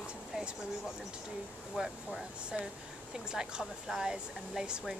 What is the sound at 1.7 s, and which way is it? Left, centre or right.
Speech, centre.